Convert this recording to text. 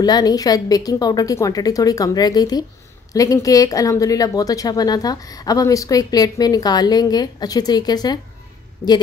नहीं, शायद baking powder की क्वांटिटी थोड़ी कम रह गई थी, लेकिन केक अल्हम्दुलिल्लाह बहुत अच्छा बना था। अब हम इसको एक प्लेट में निकाल लेंगे अच्छे तरीके से। ये।